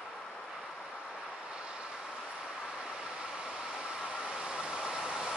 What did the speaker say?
(no speech)